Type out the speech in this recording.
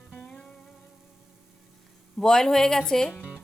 Boil হয়ে গেছে।